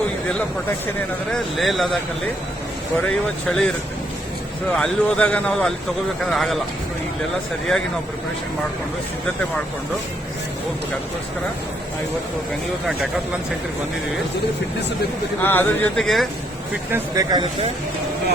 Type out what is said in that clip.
ಇದೆಲ್ಲ ಪ್ರೊಟೆಕ್ಷನ್ ಏನಂದ್ರೆ, ಲೇ ಲಡಾಖಲ್ಲಿ ಕೊರೆಯುವ ಚಳಿ ಇರುತ್ತೆ. ಸೊ ಅಲ್ಲಿ ಹೋದಾಗ ನಾವು ಅಲ್ಲಿ ತಗೋಬೇಕಂದ್ರೆ ಆಗಲ್ಲ. ಸೊ ಇಲ್ಲೆಲ್ಲ ಸರಿಯಾಗಿ ನಾವು ಪ್ರಿಪರೇಷನ್ ಮಾಡಿಕೊಂಡು, ಸಿದ್ಧತೆ ಮಾಡಿಕೊಂಡು ಹೋಗ್ಬೇಕು. ಅದಕ್ಕೋಸ್ಕರ ನಾವು ಇವತ್ತು ಬೆಂಗಳೂರಿನ ಡೆಕಾಥ್ಲಾನ್ ಸೆಂಟರ್ಗೆ ಬಂದಿದ್ದೀವಿ. ಫಿಟ್ನೆಸ್ ಬೇಕು. ಅದ್ರ ಜೊತೆಗೆ ಫಿಟ್ನೆಸ್ ಬೇಕಾಗುತ್ತೆ.